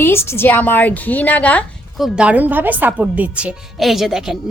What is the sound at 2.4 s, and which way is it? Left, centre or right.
A woman's voice, right.